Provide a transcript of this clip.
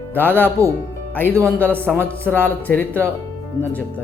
దాదాపు 500 సంవత్సరాల చరిత్ర ఉందని చెప్తారు.